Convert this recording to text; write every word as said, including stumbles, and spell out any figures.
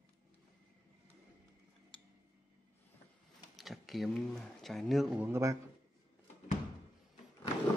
Chắc kiếm chai nước uống các bác.